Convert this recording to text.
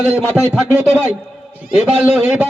মাথায় থাকলো তো ভাই? এবার।